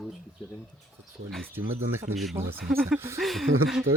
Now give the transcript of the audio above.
Коалістів. Ми до них не відносимося.